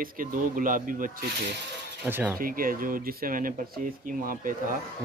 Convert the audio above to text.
इसके दो गुलाबी बच्चे थे। अच्छा। ठीक है, जो जिससे मैंने परचेज़ की वहाँ पे था।